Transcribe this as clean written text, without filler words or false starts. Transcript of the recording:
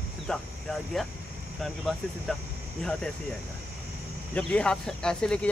सीधा आ गया, कान के बाद से सीधा ये हाथ ऐसे ही आएगा। जब ये हाथ ऐसे लेके।